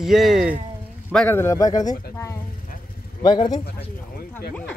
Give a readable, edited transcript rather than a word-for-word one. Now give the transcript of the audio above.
ये बाय कर दे, बाय कर दे, बाय कर दे।